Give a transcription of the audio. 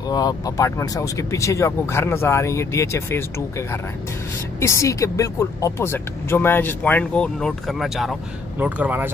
Apartments हैं, उसके पीछे जो आपको घर नज़र आ रहे हैं ये DHA phase 2 के घर हैं। इसी के बिल्कुल ऑपोजिट जो मैं जिस पॉइंट को नोट करना चाह रहा हूँ, नोट करवाना।